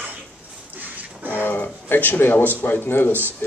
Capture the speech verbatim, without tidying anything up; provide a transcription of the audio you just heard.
Uh, actually, I was quite nervous.